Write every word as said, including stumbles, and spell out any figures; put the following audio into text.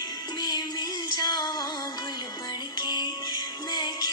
मैं मिल जावां गुल बन के, मैं।